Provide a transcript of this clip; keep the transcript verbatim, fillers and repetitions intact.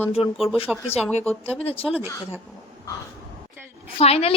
নিমন্ত্রণ করবো, সব কিছু আমাকে করতে হবে। তো চলো দেখতে থাকো। ফাইনালি।